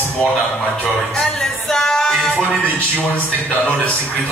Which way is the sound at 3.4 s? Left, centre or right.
Left.